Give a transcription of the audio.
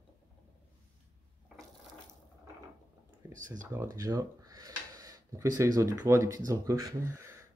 Ça se barre déjà. Donc oui, ça risque du pouvoir des petites encoches.